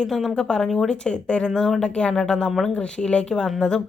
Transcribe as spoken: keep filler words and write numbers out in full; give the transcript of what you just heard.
നമുക്ക് പറഞ്ഞുകൂടി തരുന്നത് കൊണ്ടൊക്കെയാണ് കേട്ടോ നമ്മളും കൃഷിയിലേക്ക് വന്നതും.